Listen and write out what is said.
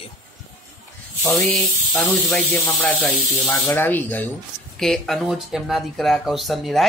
હવે અનુજભાઈ જેમ હમણાં કહ્યું હતું એમ આગળ આવી ગયું કે અનુજ એમના દીકરા કૌશલની રાહ.